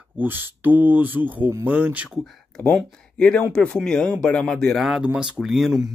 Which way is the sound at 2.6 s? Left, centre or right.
Centre.